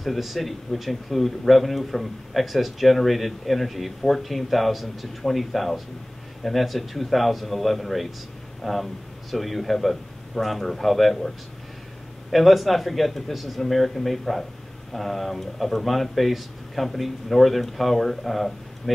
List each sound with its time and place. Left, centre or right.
0.0 s speech: centre